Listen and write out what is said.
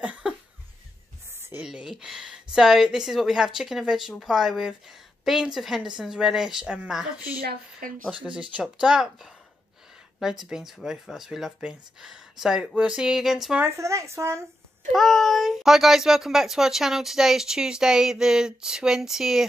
Silly. So this is what we have: chicken and vegetable pie with beans with Henderson's relish and mash. We love Henderson's. Oscar's is chopped up. Loads of beans for both of us. We love beans. So we'll see you again tomorrow for the next one. Bye. Hi guys, welcome back to our channel. Today is Tuesday the 20th.